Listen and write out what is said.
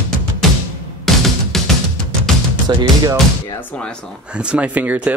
So here you go. Yeah, that's what I saw. That's my fingertip.